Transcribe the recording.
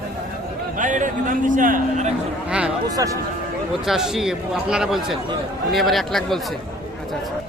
হ্যাঁ, 85 আপনারা বলছেন, উনি এবার 1 লাখ বলছে। আচ্ছা আচ্ছা।